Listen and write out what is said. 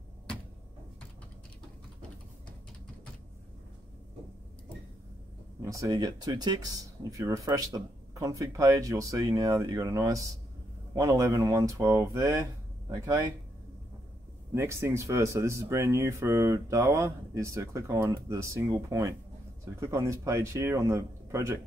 You'll see you get two ticks. If you refresh the config page, you'll see now that you've got a nice 111 and 112 there. Okay. Next things first, so this is brand new for Dahua, is to click on the single point. So you click on this page here on the project.